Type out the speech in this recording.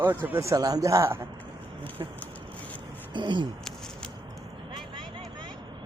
โอ้จะเป็นสนามหญ้า ได้ไหมได้ไหม